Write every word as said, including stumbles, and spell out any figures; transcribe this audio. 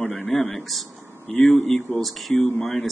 Thermodynamics, U equals Q minus